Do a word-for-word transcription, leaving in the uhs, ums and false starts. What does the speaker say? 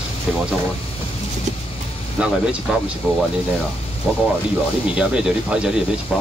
摕五十块。人会买一包，毋是无原因的啦。我讲予你哦，你物件买著，你歹食，你会买一包。